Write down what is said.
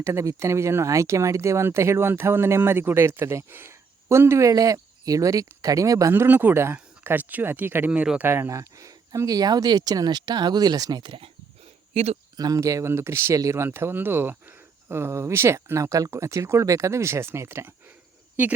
ಮಟ್ಟದ ಬಿತ್ತನೆ ಬೀಜವನ್ನು ಆಯ್ಕೆ ಮಾಡಿದ್ದೇವೆ ಅಂತ ಹೇಳುವಂಥ ಒಂದು ನೆಮ್ಮದಿ ಕೂಡ ಇರ್ತದೆ. ಒಂದು ವೇಳೆ ಇಳುವರಿ ಕಡಿಮೆ ಬಂದ್ರೂ ಕೂಡ ಖರ್ಚು ಅತಿ ಕಡಿಮೆ ಇರುವ ಕಾರಣ ನಮಗೆ ಯಾವುದೇ ಹೆಚ್ಚಿನ ನಷ್ಟ ಆಗುವುದಿಲ್ಲ ಸ್ನೇಹಿತರೆ. ಇದು ನಮಗೆ ಒಂದು ಕೃಷಿಯಲ್ಲಿರುವಂಥ ಒಂದು ವಿಷಯ, ನಾವು ತಿಳ್ಕೊಳ್ಬೇಕಾದ ವಿಷಯ ಸ್ನೇಹಿತರೆ. ಈ.